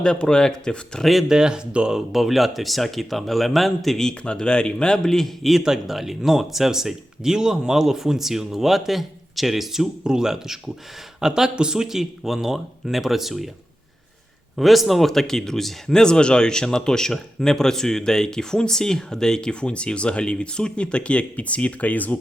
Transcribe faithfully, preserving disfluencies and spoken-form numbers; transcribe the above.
D проекти, в три D, додати всякі там елементи, вікна, двері, меблі і так далі. Но це все діло мало функціонувати через цю рулеточку. А так, по суті, воно не працює. Висновок такий, друзі. Незважаючи на те, що не працюють деякі функції, а деякі функції взагалі відсутні, такі як підсвітка і звук.